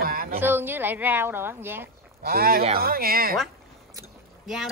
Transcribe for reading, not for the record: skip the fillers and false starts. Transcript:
Xương với lại rau đồ á, Giang. Xương với rau. Ủa? Rau.